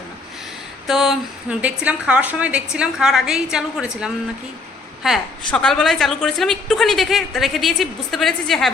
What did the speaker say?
না। তো দেখছিলাম খাওয়ার সময়, দেখছিলাম খাওয়ার আগেই চালু করেছিলাম নাকি, হ্যাঁ সকালবেলায় চালু করেছিলাম, একটুখানি দেখে রেখে দিয়েছি, বুঝতে পেরেছি যে হ্যাঁ।